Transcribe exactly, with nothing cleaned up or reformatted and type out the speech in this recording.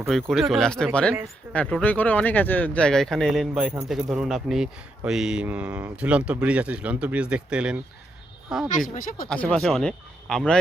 টোটোয় করে চলে আসতে পারেন। হ্যাঁ, টোটোয় করে অনেক আছে জায়গা, এখানে এলেন বা এখান থেকে ধরুন আপনি ওই উম, ঝুলন্ত ব্রিজ আছে, ঝুলন্ত ব্রিজ দেখতে এলেন। হ্যাঁ, আশেপাশে প্রচুর। আশেপাশে অনেক। আমরা।